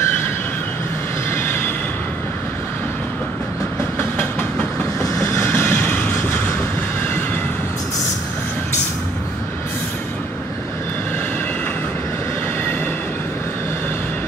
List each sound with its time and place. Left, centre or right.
1.3 s train: left
5.2 s train: left